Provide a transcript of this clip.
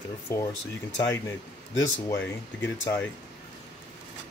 There are four, so you can tighten it this way to get it tight.